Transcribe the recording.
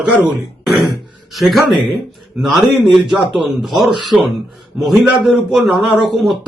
সরকারগুলি, সেখানে নারী নির্যাতন, ধর্ষণ, মহিলাদের উপর নানা রকম।